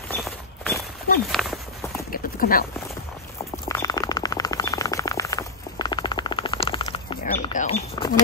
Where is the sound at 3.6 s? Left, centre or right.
Centre.